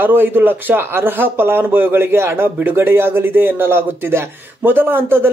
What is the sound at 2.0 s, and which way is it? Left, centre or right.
A man's voice, right.